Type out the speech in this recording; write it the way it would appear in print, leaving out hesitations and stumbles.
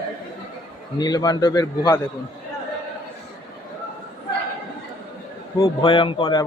নীলমান্ডবের গুহা দেখুন, খুব ভয়ঙ্কর।